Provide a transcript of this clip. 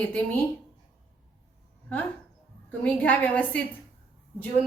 येते मी. हां, तुम्ही घ्या व्यवस्थित. जीवन.